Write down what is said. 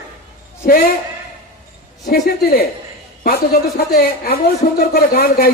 সে শেষের দিনে বাদ্যযন্ত্রের সাথে এমন সুন্দর করে গান গাই।